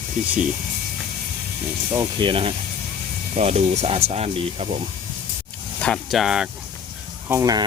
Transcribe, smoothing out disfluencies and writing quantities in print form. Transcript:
ที่ฉี่ นี่ก็โอเคนะฮะ ก็ดูสะอาดสะอ้านดีครับผม ถัดจาก ห้องน้